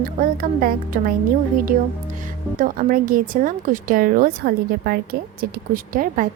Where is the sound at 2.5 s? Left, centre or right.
Right.